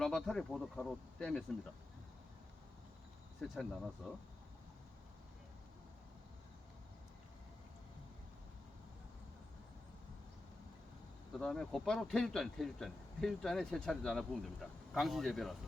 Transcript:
울란바타르 보드카로 땜했습니다. 세 차례 나눠서. 그 다음에 곧바로 태주잔에 세 차례 나눠 부으면 됩니다. 강신재배라서.